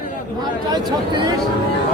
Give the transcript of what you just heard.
দাম চাই 36।